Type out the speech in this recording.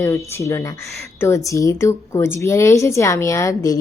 উঠছিল না। তো যেহেতু কোচবিহারে এসেছে, আমি আর দেরি।